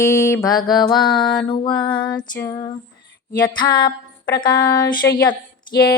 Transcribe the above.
ભગવાનુવાચ યથા પ્રકાશયત્યે.